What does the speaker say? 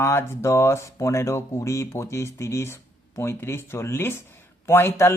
5, 10, 15, 20, 25, 30, 35, 40, 45।